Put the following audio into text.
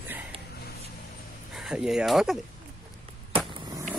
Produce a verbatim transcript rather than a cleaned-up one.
いやいや、わかる。